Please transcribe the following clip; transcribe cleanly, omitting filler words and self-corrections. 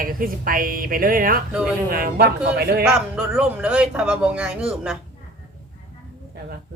ก็คือสิไปไปเลยเนาะ โดย บั้มเข้าไปเลยนะ ปั๊มรถล่มเลย ถ้าว่าบ่ง่ายงืบนะ แต่ว่าค